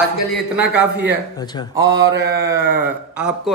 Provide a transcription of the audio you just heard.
आज के लिए इतना काफी है। अच्छा। और आपको।